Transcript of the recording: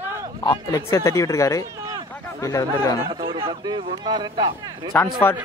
லெக்ஸை தட்டி விட்டுருக்காரு. ஃபீல்டில் வந்திருக்காங்க. Chance for.